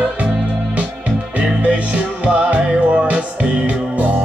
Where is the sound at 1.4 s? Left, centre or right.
Right.